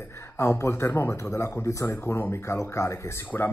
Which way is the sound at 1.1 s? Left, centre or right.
Left.